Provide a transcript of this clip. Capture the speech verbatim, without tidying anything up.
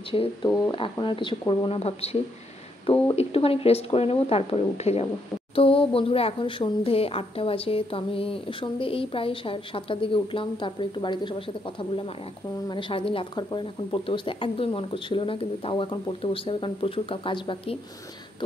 তো এখন আর কিছু করবো না ভাবছি, তো একটুখানি রেস্ট করে নেবো, তারপরে উঠে যাব। তো বন্ধুরা এখন সন্ধে আটটা বাজে। তো আমি সন্ধে এই প্রায় সাড়ে সাতটার দিকে উঠলাম, তারপরে একটু বাড়িতে সবার সাথে কথা বললাম। আর এখন মানে সারাদিন লাত খাওয়ার পরে এখন পড়তে বসতে একদমই মন করছিল না, কিন্তু তাও এখন পড়তে বসতে হবে কারণ প্রচুর কাজ বাকি। তো।